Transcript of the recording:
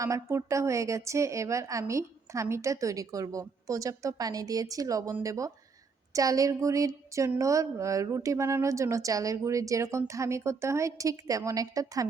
আমার পুরটা হয়ে গেছে, এবার আমি থামিটা তৈরি করব। পর্যাপ্ত পানি দিয়েছি, লবণ দেব। চালের গুঁড়ির জন্য, রুটি বানানোর জন্য চালের গুঁড়ির যেরকম থামি করতে হয় ঠিক তেমন একটা থামি।